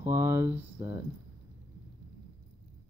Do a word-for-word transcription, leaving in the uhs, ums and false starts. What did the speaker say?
Claws that.